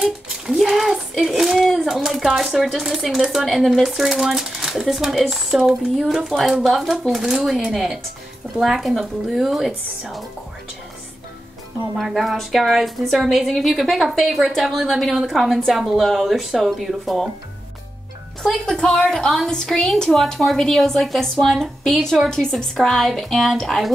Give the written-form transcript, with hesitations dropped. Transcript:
Yes, it is. Oh my gosh, so we're just missing this one and the mystery one, but this one is so beautiful. I love the blue in it. The black and the blue, it's so gorgeous. Oh my gosh, guys, these are amazing. If you could pick a favorite, definitely let me know in the comments down below. They're so beautiful. Click the card on the screen to watch more videos like this one. Be sure to subscribe, and I will